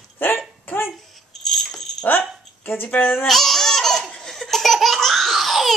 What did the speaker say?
All right, come on. What? Gotta do better than that.